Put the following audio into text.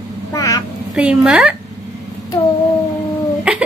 4, 5, 2.